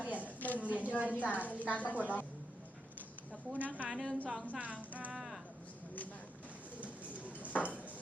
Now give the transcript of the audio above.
เหรียญหนึ่งเหรียญเงินจากการประกวดร้อง สักครู่นะคะหนึ่งสองสามค่ะ